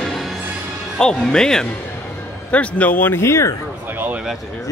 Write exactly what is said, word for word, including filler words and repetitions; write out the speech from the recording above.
Oh man, there's no one here. It was like all the way back to here.